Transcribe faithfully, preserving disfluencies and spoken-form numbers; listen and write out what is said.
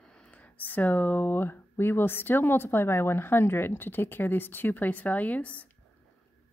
So we will still multiply by one hundred to take care of these two place values.